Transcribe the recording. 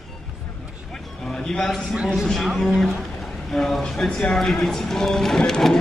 Diváci si môžu všimnúť špeciálnych bicyklov, ktoré.